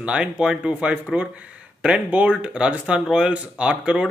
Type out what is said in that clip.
9.25 crore. Trent Boult Rajasthan Royals 8 crore.